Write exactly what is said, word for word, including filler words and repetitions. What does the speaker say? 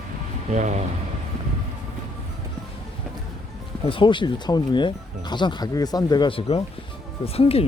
이야. 서울시 뉴타운 중에 가장 가격이 싼 데가 지금 그 상계.